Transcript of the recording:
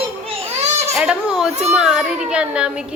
എടാ മോച്ച് മാറിയിരിക്ക അന്നാമിക്ക്.